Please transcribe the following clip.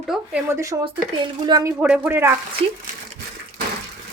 এর মধ্যে সমস্ত তেলগুলো আমি ভরে ভরে রাখছি।